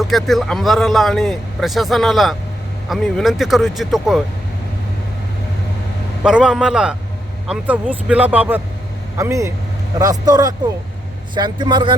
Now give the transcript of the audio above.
तालुक्यातील आमदाराला आणि प्रशासनाला आम्ही विनंती करू इच्छितो को परवा आम्हाला आमचा ऊस बिलाबाबत आम्ही रास्ता रोको शांती मार्गाने.